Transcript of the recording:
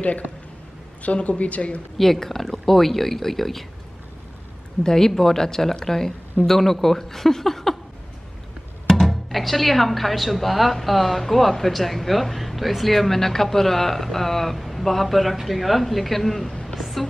देख, सोनू को भी चाहिए। ये खा लो। ओए ओए ओए ओए, दही बहुत अच्छा लग रहा है दोनों को। एक्चुअली हम कल सुबह गोवा पर जाएंगे, तो इसलिए मैंने कपड़ा वहाँ पर रख लिया, लेकिन।